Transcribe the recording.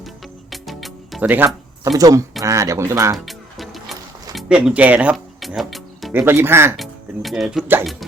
สวัสดีครับท่านผู้ชมเดี๋ยวผมจะมา เปลี่ยนกุญแจนะครับ เวฟ125เป็นกุญแจชุดใหญ่